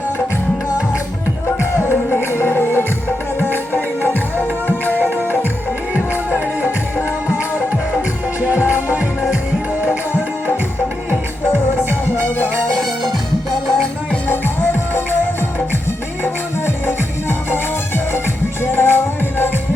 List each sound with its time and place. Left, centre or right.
1.9 s music: left
8.4 s music: right
14.3 s music: left
16.2 s music: left